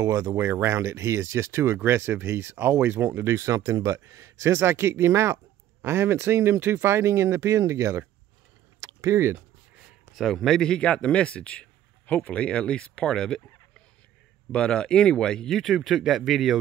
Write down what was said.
Other way around it. He is just too aggressive. He's always wanting to do something, but since I kicked him out, I haven't seen them two fighting in the pen together. Period. So maybe he got the message. Hopefully, at least part of it. But anyway, YouTube took that video